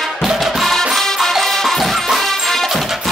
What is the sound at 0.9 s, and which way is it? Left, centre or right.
Music, centre.